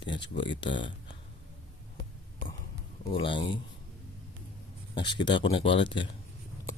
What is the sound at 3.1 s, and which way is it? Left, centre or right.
Speech, left.